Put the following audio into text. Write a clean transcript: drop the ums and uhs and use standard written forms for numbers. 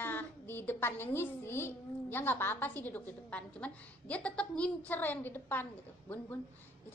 Di depannya ngisi, dia nggak apa-apa sih duduk di depan, cuman dia tetap ngincer yang di depan gitu. Bun, bun, itu.